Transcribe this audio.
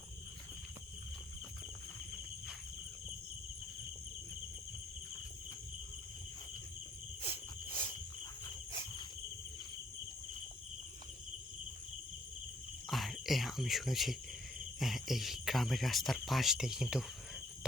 আর আমি শুনেছি এই গ্রামের রাস্তার পাশ দিয়ে কিন্তু।